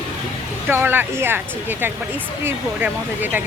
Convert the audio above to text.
Trawler ইয়ে আছে, যেটা একবার স্পিড বোর্ডের মতো যেটাকে।